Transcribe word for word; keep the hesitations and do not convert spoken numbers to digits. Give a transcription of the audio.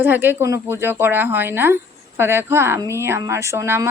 থাকে, কোনো পুজো করা হয় না। তো দেখো আমি আমার সোনামা।